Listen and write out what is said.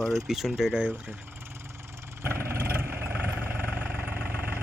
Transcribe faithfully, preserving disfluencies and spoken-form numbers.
আর ওই পিছনটায় ড্রাইভারের।